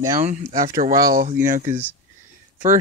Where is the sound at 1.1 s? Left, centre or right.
Right.